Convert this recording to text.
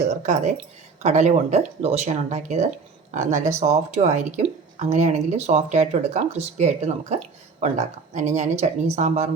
ചേർക്കാതെ കടല കൊണ്ട് ദോശയാണ് ഉണ്ടാക്കിയത്. നല്ല സോഫ്റ്റും ആയിരിക്കും. അങ്ങനെയാണെങ്കിൽ സോഫ്റ്റായിട്ടും എടുക്കാം, ക്രിസ്പി ആയിട്ട് നമുക്ക് ഉണ്ടാക്കാം. അതിന് ഞാൻ ചട്നി സാമ്പാറും.